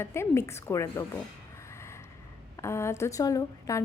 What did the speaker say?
Mix করে দেবো। তো চলো।